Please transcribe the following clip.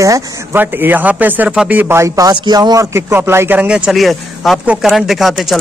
हैं, बट यहाँ पे सिर्फ अभी बाईपास किया हूँ और किक को अप्लाई करेंगे। चलिए आपको करंट दिखाते चलते।